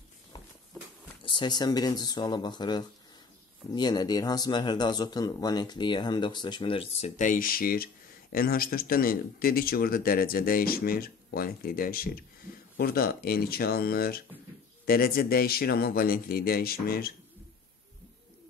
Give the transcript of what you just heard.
81-ci suala baxırıq. Yenə deyir, hansı mərhələdə azotun valentliyi həm də oksidləşmə dərəcəsi dəyişir? NH4-dən dedik ki, burada dərəcə dəyişmir, valentliyi dəyişir. Burada N2 alınır. Dərəcə dəyişir, amma valentliyi dəyişmir.